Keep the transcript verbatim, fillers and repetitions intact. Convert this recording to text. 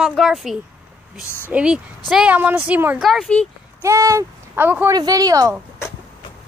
Want Garfy. If you say I want to see more Garfy, then I'll record a video.